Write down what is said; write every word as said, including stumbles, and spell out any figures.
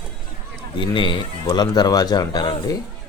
దీన్నే బులంద్ దర్వాజా అంటారండి.